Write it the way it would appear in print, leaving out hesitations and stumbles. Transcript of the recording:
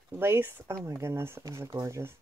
Lace. Oh my goodness, it was gorgeous.